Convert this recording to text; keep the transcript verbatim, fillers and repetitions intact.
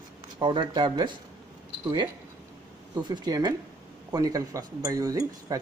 powdered tablets to a two fifty milliliter conical flask by using spatula.